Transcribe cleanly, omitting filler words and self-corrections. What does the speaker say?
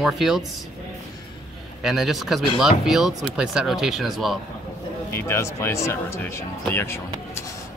More fields. And then just because we love fields, we play set rotation as well. He does play set rotation for the extra one.